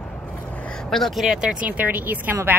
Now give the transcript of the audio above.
We're located at 1330 East Camelback.